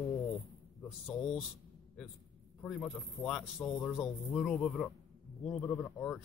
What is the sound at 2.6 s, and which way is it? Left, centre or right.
Speech, centre.